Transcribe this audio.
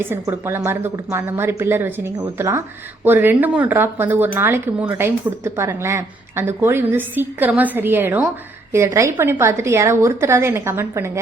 Medicine கொடுப்போம்ல, மருந்து கொடுப்போம், அந்த மாதிரி பில்லர் வச்சு நீங்கள் ஊற்றலாம். ஒரு 2-3 ட்ராப் வந்து ஒரு நாளைக்கு 3 டைம் கொடுத்து பாருங்களேன், அந்த கோழி வந்து சீக்கிரமாக சரியாயிடும். இதை ட்ரை பண்ணி பார்த்துட்டு யாராவது ஒருத்தராவது எனக்கு கமெண்ட் பண்ணுங்கள்.